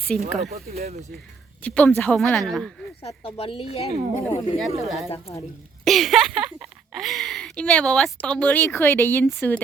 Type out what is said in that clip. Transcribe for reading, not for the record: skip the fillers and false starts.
ຊີມก่อน ที่ปุ่มจะโฮมเมื่อไหร่มา สตรอเบอรี่ อีแม่บอกว่าสตรอเบอรี่เคยได้ยินชื่อ